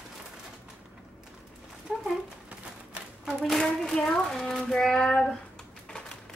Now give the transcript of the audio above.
Okay. Open your bag of kale and grab.